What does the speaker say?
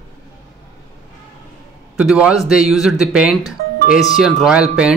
To the walls they used the paint, Asian Royal Paint.